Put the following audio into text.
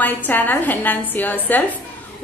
My channel Enhance Yourself.